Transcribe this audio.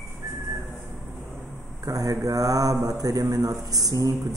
Carregar, bateria menor que 5 de